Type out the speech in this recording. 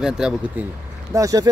Aveam treabă cu tine. Da, șofer.